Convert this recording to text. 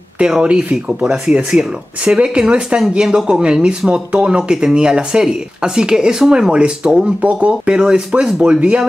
terrorífico, por así decirlo. Se ve que no están yendo con el mismo tono que tenía la serie. Así que eso me molestó un poco, pero después volví a